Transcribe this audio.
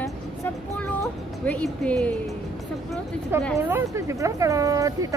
10 WIB, 10.17. 10.17 kalau di.